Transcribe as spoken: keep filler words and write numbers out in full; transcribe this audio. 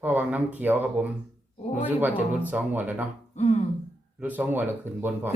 พ่อวังน้ำเขียวครับผม โอ้ย รู้สึกว่าจะรุดสองงวดแล้วเนาะ อืม รุดสองงวดแล้วขึ้นบนพร้อม